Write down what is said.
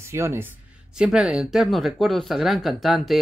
Siempre en eterno recuerdo a esta gran cantante.